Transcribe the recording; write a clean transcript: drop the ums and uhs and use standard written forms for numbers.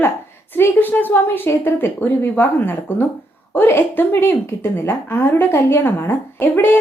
ശ്രീകൃഷ്ണസ്വാമി ക്ഷേത്രത്തിൽ ഒരു വിവാഹം നടക്കുന്നു. ഒരു എത്തും പിടിയും കിട്ടുന്നില്ല. ആരുടെ കല്യാണമാണ്, എവിടെ?